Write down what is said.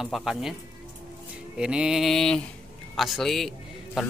Penampakannya ini asli.